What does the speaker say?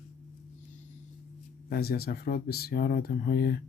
بعضی از افراد بسیار آدم های.